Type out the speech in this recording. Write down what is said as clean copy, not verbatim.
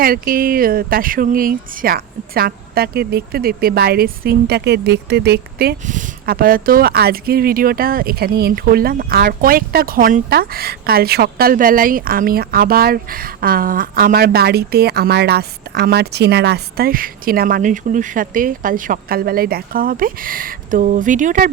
আর কি তার সঙ্গে এই চাঁদটাকে দেখতে দেখতে, বাইরের সিনটাকে দেখতে দেখতে আপাতত আজকের ভিডিওটা এখানে এন্ড করলাম। আর কয়েকটা ঘন্টা, কাল সকালবেলায় আমি আবার আমার বাড়িতে, আমার রাস্তা, আমার চেনা রাস্তায়, চেনা মানুষগুলোর সাথে কাল সকালবেলায় দেখা হবে। তো ভিডিওটার।